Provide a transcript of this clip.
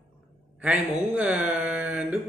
2 muỗng nước.